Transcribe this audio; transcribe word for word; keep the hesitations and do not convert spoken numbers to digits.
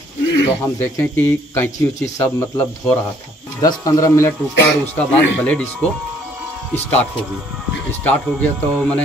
तो हम देखें कि कैंची उची सब मतलब धो रहा था। दस पंद्रह मिनट रुका और उसका बाद ब्लेड इसको स्टार्ट हो गया। स्टार्ट हो गया तो मैंने।